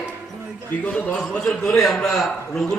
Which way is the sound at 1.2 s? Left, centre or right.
Centre.